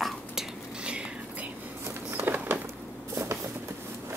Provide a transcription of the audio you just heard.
Out. Okay, so.